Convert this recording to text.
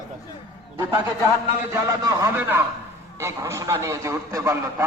যে তাকে জাহান্নামে জ্বালানো হবে না, এই ঘোষণা নিয়ে যে উঠতে পারলো।